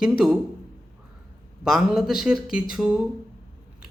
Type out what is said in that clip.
কিন্তু বাংলাদেশের কিছু।